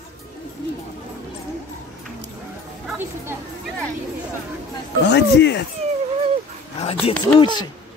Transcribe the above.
Молодец! Молодец, лучший!